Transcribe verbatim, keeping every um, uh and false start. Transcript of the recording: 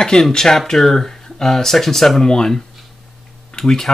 Back in chapter, uh, section seven one, we